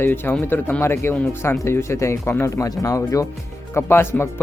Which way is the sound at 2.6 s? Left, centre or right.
Left.